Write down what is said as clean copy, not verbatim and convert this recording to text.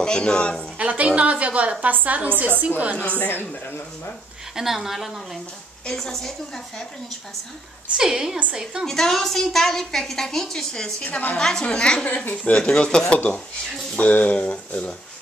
Tem 9. Ela tem 9 agora. Passaram-se 5 anos. Não lembra, não? É, não, ela não lembra. Eles aceitam um café pra gente passar? Sim, aceitam. Então vamos sentar ali, porque aqui tá quente, vocês ficam à vontade, né? Tengo esta foto de ela.